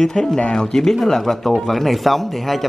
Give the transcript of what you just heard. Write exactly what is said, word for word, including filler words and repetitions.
Như thế nào, chỉ biết nó là bạch tuộc và cái này sống thì hai trăm.